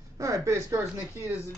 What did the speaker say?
All right, base cards, Nikita.